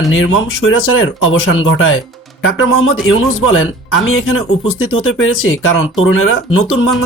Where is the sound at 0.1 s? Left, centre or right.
Left.